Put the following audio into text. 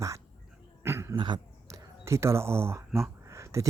บาท นะครับ ที่ตลอเนาะแต่ที่